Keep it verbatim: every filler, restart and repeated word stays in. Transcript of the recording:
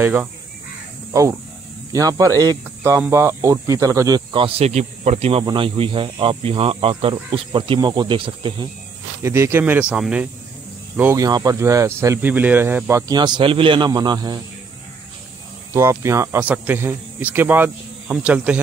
आएगा। और यहाँ पर एक तांबा और पीतल का जो एक कांस्य की प्रतिमा बनाई हुई है, आप यहाँ आकर उस प्रतिमा को देख सकते हैं। ये देखिए मेरे सामने लोग यहाँ पर जो है सेल्फी भी ले रहे हैं। बाकी यहाँ सेल्फी लेना मना है, तो आप यहाँ आ सकते हैं। इसके बाद हम चलते हैं।